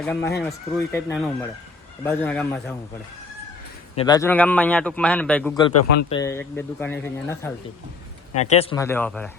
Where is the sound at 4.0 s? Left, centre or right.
Centre.